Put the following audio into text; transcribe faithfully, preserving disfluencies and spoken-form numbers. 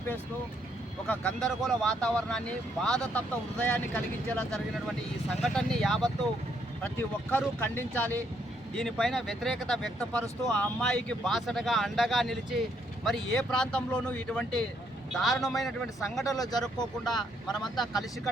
చేస్తూ ఒక గందరగోళ వాతావరణాన్ని, బాధ తప్త హృదయాన్ని కలిగించేలా జరిగినటువంటి ఈ సంఘటనని యావత్తు ప్రతి ఒక్కరూ ఖండించాలి. దీనిపైన వ్యతిరేకత వ్యక్తపరుస్తూ ఆ అమ్మాయికి బాసటగా అండగా నిలిచి, మరి ఏ ప్రాంతంలోనూ ఇటువంటి దారుణమైనటువంటి సంఘటనలు జరుపుకోకుండా మనమంతా కలిసి.